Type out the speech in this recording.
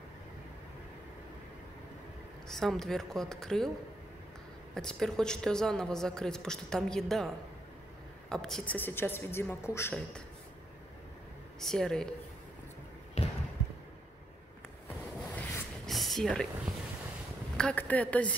Сам дверку открыл, а теперь хочет ее заново закрыть, потому что там еда. А птица сейчас, видимо, кушает. Серый. Серый. Как ты это